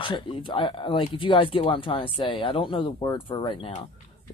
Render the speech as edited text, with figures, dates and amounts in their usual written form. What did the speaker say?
If you guys get what I'm trying to say, I don't know the word for it right now.